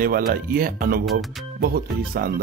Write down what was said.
वाला यह अनुभव बहुत ही शानदार।